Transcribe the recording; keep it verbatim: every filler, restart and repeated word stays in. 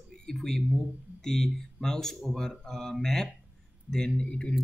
If we move the mouse over a map, then it will